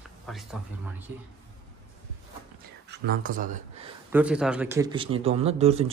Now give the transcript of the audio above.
Ariston firmaniki. Shundan qizadi. 4 etajli кирпичный дом ni 4.